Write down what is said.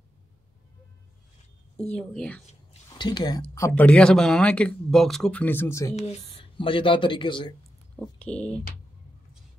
ये हो गया। ठीक है, आप बढ़िया से बनाना है कि बॉक्स को फिनिशिंग से, यस, मज़ेदार तरीके से। ओके।